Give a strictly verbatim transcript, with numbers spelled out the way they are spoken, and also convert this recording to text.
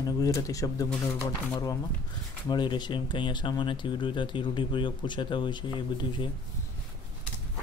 અને ગુજરાતી શબ્દ ભંડોળ પણ તમારું આમાં મળી રહેશે. એમ કે અહીંયા સામાન્યથી વિરુદ્ધાર્થી રૂઢિપ્રયોગ પૂછાતા હોય છે, એ બધું છે.